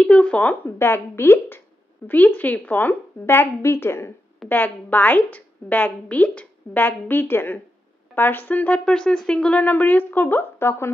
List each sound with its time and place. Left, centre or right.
0.0 s speech: centre
0.7 s a woman's voice: left
4.5 s speech: left